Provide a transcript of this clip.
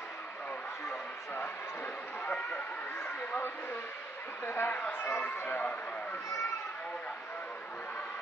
Oh, she on the side. Oh, child.